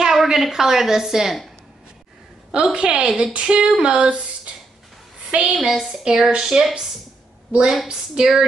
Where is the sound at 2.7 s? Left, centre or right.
Centre.